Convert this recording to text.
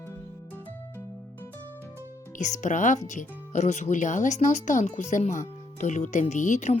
І справді розгулялась наостанку зима, то лютим вітром.